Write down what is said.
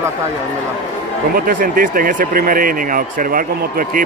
La talla, en verdad. ¿Cómo te sentiste en ese primer inning a observar cómo tu equipo